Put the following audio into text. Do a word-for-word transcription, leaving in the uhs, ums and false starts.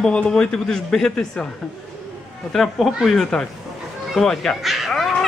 Бо головою ти будеш битися. А треба попою так. Коватька.